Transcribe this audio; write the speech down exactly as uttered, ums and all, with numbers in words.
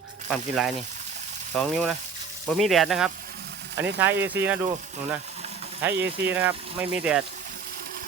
ปั๊มกินหลายนี่ สองนิ้วนะบ่มีแดดนะครับ อันนี้ใช้ เอ ซี นะดูหนูนะ ใช้ เอ ซี นะครับ ไม่มีแดด